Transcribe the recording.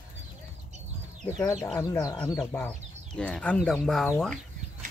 Cái đó ông là ông đồng bào. Ông đồng bào á.